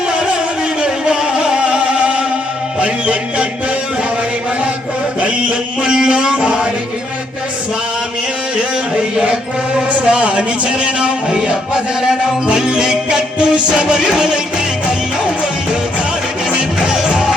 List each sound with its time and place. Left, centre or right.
0.8 s music: centre
5.2 s mantra: right
10.1 s music: right
16.5 s music: right